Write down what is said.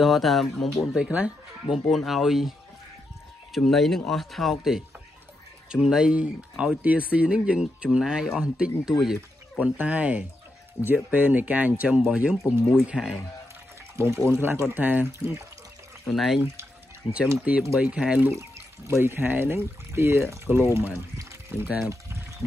ថាបងប្អូនពេលខ្លះបងប្អូនឲ្យចំណីនឹងអស់ថោកទេ ចំណីឲ្យទាស៊ីនឹងយើងចំណាយអស់បន្តិចបន្តួចទេ ប៉ុន្តែរយៈពេលនៃការចិញ្ចឹមរបស់យើង6ខែ។ បងប្អូនខ្លះគាត់ថាខ្លួនឯងចិញ្ចឹមទា3ខែលក់3ខែហ្នឹងទាគីឡូប៉ុន្មាន ខ្ញុំថា។